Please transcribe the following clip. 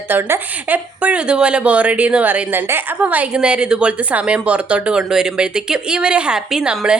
ണ്ട് എപ്പോഴും ഇതുപോലെ ബോറടി എന്ന് പറയുന്നുണ്ട്. അപ്പോൾ വൈകുന്നേരം ഇതുപോലത്തെ സമയം പുറത്തോട്ട് കൊണ്ടുവരുമ്പോഴത്തേക്കും ഇവർ ഹാപ്പി, നമ്മൾ.